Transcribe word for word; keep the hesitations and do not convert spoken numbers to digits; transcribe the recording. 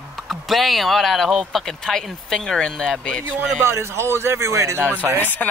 Bam! I would have had a whole fucking Titan finger in that bitch. What are you on about? There's holes everywhere. Yeah, there's one there.